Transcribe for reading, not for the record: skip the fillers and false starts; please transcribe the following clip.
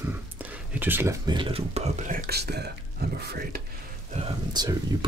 It just left me a little perplexed there, I'm afraid. So you.